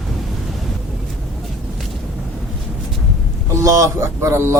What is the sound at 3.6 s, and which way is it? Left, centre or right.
Speech, right.